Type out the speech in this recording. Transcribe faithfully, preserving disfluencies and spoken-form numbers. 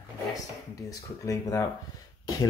Let's see if I can do this quickly without killing.